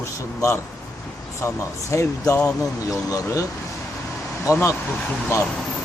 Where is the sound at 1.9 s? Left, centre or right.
Left.